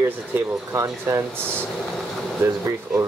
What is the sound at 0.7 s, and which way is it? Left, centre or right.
Speech, right.